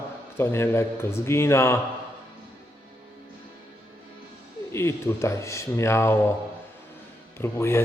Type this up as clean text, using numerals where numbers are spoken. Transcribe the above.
Kto nie lekko zgina. I tutaj śmiało próbuję.